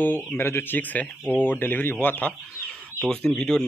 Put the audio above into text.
मेरा जो चिक्स है वो डिलीवरी हुआ था, तो उस दिन वीडियो।